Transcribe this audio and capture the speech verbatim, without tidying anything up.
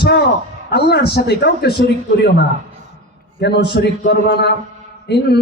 আল্লাহর সাথে কাউকে শরীক করিও না। কেন শরীক করবা না?